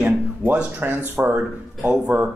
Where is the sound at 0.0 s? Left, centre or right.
Centre.